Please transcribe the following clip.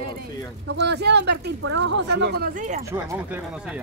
No conocía a don Bertín, por eso José no conocía. Su hermano usted conocía.